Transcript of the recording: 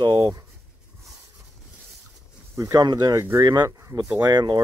So we've come to the agreement with the landlord.